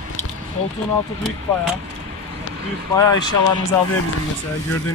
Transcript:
Koltuğun altı büyük bayağı. Büyük bayağı eşyalarımızı alıyor bizim mesela gördüğünüz.